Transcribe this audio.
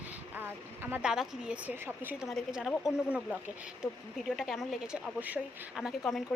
আর আমার দাদা কী দিয়েছে, সব কিছুই তোমাদেরকে জানাবো অন্য কোনো ব্লগে। তো ভিডিওটা কেমন লেগেছে অবশ্যই আমাকে কমেন্ট করে।